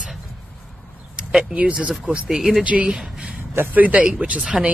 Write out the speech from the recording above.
It uses, of course, their energy, the food they eat, which is honey.